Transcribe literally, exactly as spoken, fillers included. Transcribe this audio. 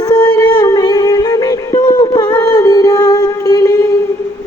സ്വരമേളമിട്ടു പാതിരാക്കിളി.